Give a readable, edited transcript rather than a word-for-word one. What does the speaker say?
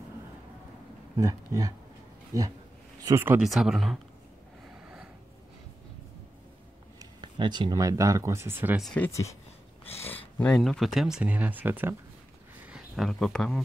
Da, ia, ia. Sus codița, Bruno. Aici numai Dark o să se răsfeți. Noi nu putem să ne răsfățăm. Îl pupăm.